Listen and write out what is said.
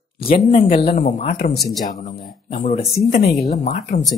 எண்ணங்கள்ல நம்ம மாற்றம் செஞ்சாகணுங்க. நம்மளோட சிந்தனைகள்ல மாற்றம்.